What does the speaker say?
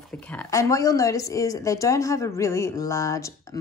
the cat. And what you'll notice is they don't have a really large